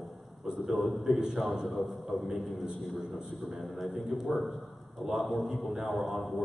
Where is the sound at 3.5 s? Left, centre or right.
Centre.